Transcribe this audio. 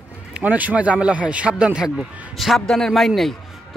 অনেক সময় ঝামেলা হয়, সাবধান থাকবো, সাবধানের মাইন নেই।